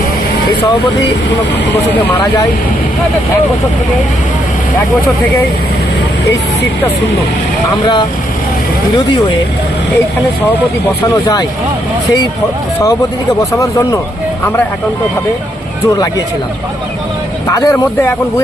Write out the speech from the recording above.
এই সভাপতি কোনো কারণবশত মারা যায়। এক বছর থেকেই এই সিটটা শূন্য। আমরা বিরোধী হয়ে এইখানে সভাপতি বসানো যায়, সেই সভাপতিকে বসানোর জন্য আমরা একান্তভাবে জোর লাগিয়েছিলাম। তাদের মধ্যে এখন।